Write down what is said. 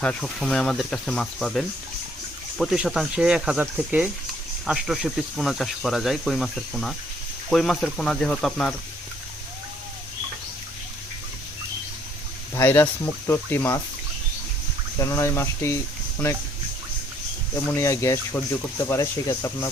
সবসময় আমাদের কাছে মাছ পাবেন। প্রতি শতাংশে 1000 থেকে 800 পিস পোনা চাষ করা যায় কই মাছের পোনা। কই মাছের পোনা যেহেতু আপনার ভাইরাস মুক্ত একটি মাছ, কেননা এই মাছটি অনেক অ্যামোনিয়া গ্যাস সহ্য করতে পারে, সেক্ষেত্রে আপনার।